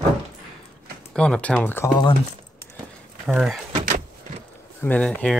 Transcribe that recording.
Going uptown with Colin for a minute here.